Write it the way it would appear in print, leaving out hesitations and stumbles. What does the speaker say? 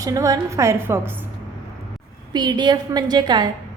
Option 1, Firefox. PDF म्हणजे काय?